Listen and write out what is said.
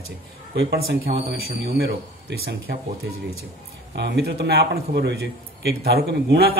છે. કોઈ પણ સંખ્યામાં તમે શૂન્ય ઉમેરો તો એ સંખ્યા પોતે જ રહે છે. મિત્રો, તમને આ પણ ખબર હોય છે કે ધારો કે ગુણાકાર.